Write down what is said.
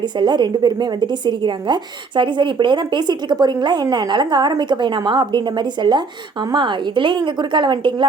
சொல்ல ரெண்டு பேருமே வந்துட்டு சிரிக்கிறாங்க. சரி சரி இப்படியே தான் பேசிகிட்டு இருக்க போறீங்களா என்ன, நலங்க ஆரம்பிக்க வேணாமா அப்படின்ற மாதிரி சொல்ல, அம்மா இதுலேயே நீங்கள் குறுக்கால வந்துட்டீங்களா?